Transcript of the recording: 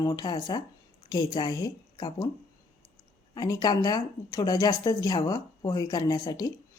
मोठा असा घ्यायचा आहे कापून आणि कांदा थोडा जास्तच घ्यावं पोहे करण्यासाठी.